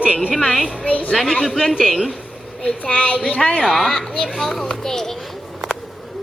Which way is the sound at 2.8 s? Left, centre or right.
Left.